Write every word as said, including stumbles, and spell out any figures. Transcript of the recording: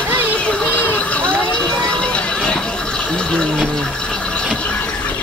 Tiga.